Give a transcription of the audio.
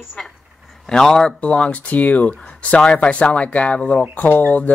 Smith. And all art belongs to you. Sorry if I sound like I have a little cold.